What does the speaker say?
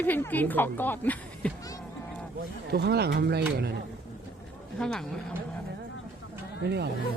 เพนกวินขอกอดหน่อย ตัวข้างหลังทำอะไรอยู่นั่นน่ะ ข้างหลังไม่เอา ไม่ได้ออกมา